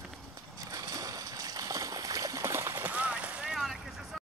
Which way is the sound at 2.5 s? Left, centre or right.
Right.